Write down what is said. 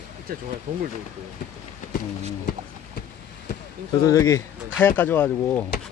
진짜 좋아요. 동굴도 있고. 저도 저기 카약 가져와가지고.